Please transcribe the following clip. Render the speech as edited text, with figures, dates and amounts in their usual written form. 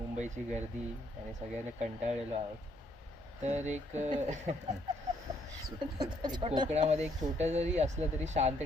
मुंबईची गर्दी आणि सगळ्यांना कंटाळलेलो आहोत. तर एक कोकणामध्ये एक छोटं जरी असलं तरी शांत.